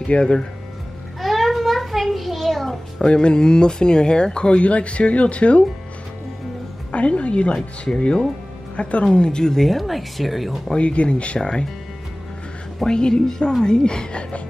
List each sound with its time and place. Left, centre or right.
0.1 s speech: left
1.2 s a sound: centre
3.0 s speech: left
6.9 s a woman's voice: left; by 9.7 s centre
9.7 s speech: centre
10.8 s speech: left
12.8 s speech: centre